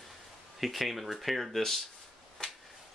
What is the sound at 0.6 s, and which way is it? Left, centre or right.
Speech, centre.